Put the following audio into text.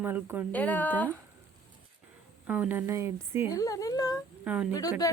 ಮಲ್ಕೊಂಡೇ ಇದ್ದ. ಅವನನ್ನು ಎಬ್ಬಿಸಿ ಅವನಿಗೆ.